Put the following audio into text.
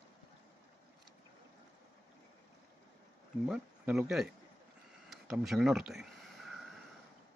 Bueno, es lo que hay. Estamos en el norte.